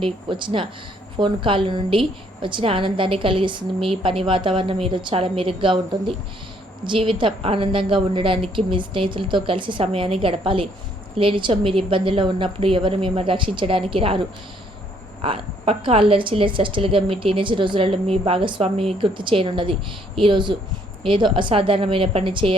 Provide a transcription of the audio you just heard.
వచ్చిన phone call నుండి వచ్చిన ఆనందాన్ని కలిగిస్తుంది. మీ పని వాతావరణం ఈరోజు చాలా మెరుగ్గా ఉంటుంది. జీవితం ఆనందంగా ఉండడానికి మీ స్నేహితులతో కలిసి సమయాన్ని గడపాలి. లేనిచో మీరు ఇబ్బందుల్లో ఉన్నప్పుడు ఎవరు మిమ్మల్ని రక్షించడానికి రారు. పక్కా అల్లరి చిల్లరి చేష్టలుగా మీ టీనేజ్ రోజులలో మీ భాగస్వామి గుర్తు చేయనున్నది. ఈరోజు ఏదో అసాధారణమైన పని.